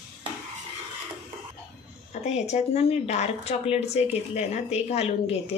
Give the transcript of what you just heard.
आता ह्याच्यात ना मी डार्क चॉकलेट जे घेतलं आहे ना ते घालून घेते.